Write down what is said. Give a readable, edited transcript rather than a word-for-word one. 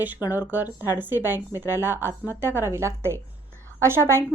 गणोरकर धाडसी बँक मित्राला आत्महत्या करावी लागते. अशा बँक.